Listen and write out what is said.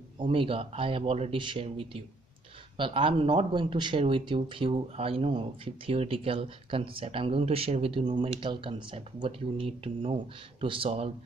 omega I have already shared with you. Well, I'm not going to share with you few theoretical concept. I'm going to share with you numerical concept, what you need to know to solve.